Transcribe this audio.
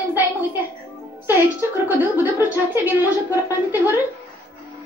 Займуся. Та якщо крокодил буде пручатися, він може поранити горил.